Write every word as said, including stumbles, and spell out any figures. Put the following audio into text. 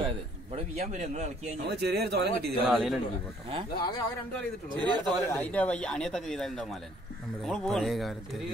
ഇവിടെ വീയാൻ വരും, നിങ്ങൾ ഇളക്കി കഴിഞ്ഞാൽ. ചെറിയൊരു തോലം കിട്ടി. അതിന്റെ അണിയത്തൊക്കെ ചെയ്താലുണ്ടാവും മാലൻ. നമ്മുടെ പഴയ കാലത്തെ.